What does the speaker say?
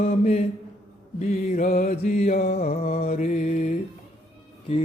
में बिराजिया रे।